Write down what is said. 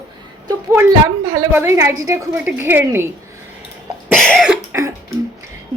তো পরলাম, ভালো কথাই, নাইটিটা খুব একটা ঘের নেই।